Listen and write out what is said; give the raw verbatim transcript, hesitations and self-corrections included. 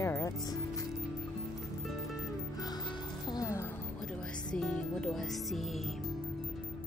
Carrots. Oh, what do I see? What do I see?